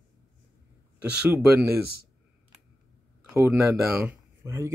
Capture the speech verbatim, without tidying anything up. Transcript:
The shoot button is holding that down. How you